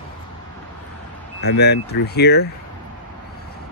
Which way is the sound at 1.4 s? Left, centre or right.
Left.